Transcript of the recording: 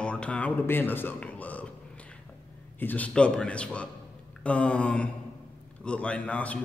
All the time. I would have been accepted love. He's just stubborn as fuck. Look like Nasu.